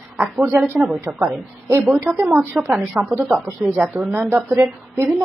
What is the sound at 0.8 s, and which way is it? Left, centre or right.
Speech, centre.